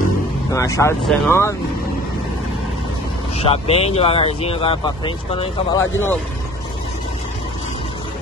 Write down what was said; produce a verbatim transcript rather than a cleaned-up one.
Então a chave dezenove. Puxar bem devagarzinho agora pra frente pra não encavalar de novo.